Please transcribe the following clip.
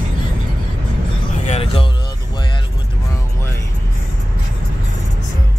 I gotta go the other way. I done went the wrong way. So.